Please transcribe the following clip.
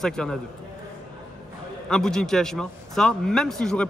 Ça qu'il y en a deux. Un Bujinki Ashima. Ça, même si je jouerais